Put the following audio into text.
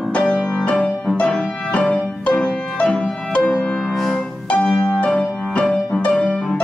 (no speech)